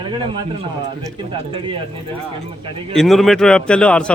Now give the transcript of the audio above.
ಕೆಳಗಡೆ ಮಾತ್ರ ನಾವು ಅದಕ್ಕಿಂತ 10 ಅಡಿ 15 ಅಡಿ ಕಡೆಗೆ. 200 ಮೀಟರ್ ವ್ಯಾಪ್ತಿಯಲ್ಲೂ 6,000.